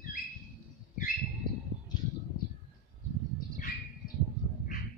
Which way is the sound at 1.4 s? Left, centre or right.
Left.